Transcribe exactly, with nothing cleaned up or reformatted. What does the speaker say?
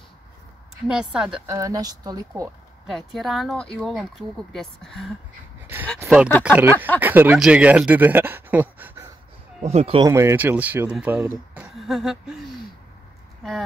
Ne sad e, nešto toliko pretjerano i u ovom krugu gdje s- Pardon, karı, karınca geldi de onu kovmaya çalışıyordum, pardon.